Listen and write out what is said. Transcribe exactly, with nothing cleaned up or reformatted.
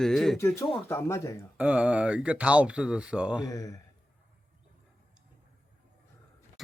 지금 저 조각도 안 맞아요. 어, 어, 이게 다 없어졌어. 예.